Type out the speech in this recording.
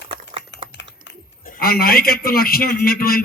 ఆ నాయకత్వ లక్షణాలు ఉన్నటువంటి.